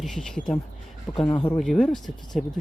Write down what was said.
Трішечки там, поки на городі виросте, то це буду.